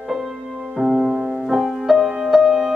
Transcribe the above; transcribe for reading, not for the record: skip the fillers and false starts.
(no speech)